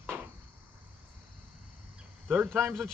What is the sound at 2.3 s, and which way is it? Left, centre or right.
Speech, right.